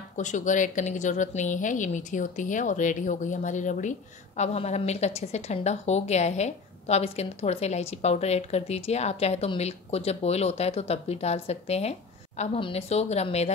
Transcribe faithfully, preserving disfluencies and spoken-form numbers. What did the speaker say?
आपको sugar add करने की ज़रूरत नहीं है, ये मीठी होती है। और रेडी हो गई हमारी रबड़ी। अब हमारा मिल्क अच्छे से ठंडा हो गया है, तो आप इसके अंदर थोड़ा सा इलायची पाउडर ऐड कर दीजिए। आप चाहे तो मिल्क को जब बॉईल होता है तो तब भी डाल सकते हैं। अब हमने सौ ग्राम मैदा।